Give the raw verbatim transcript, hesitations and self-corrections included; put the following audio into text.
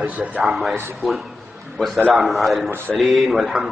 العزة عما يصفون، وسلام على المرسلين، والحمد.